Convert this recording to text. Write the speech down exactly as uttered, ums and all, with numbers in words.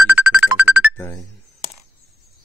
इस प्रकार से दिखता है।